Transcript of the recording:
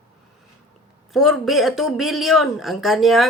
2 billion ang kanyang